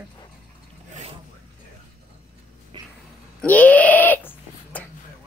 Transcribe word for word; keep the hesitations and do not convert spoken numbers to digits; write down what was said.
Yeah.